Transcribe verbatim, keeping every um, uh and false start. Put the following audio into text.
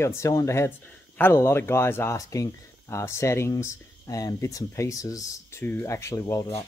On cylinder heads, had a lot of guys asking uh, settings and bits and pieces to actually weld it up.